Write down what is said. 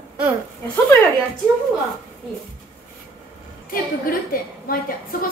うん。いや、外よりあっちの方がいい。テープぐるって巻いて、そこ。